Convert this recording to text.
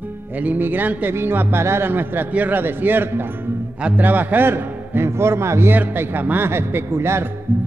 El inmigrante vino a parar a nuestra tierra desierta, a trabajar en forma abierta y jamás a especular.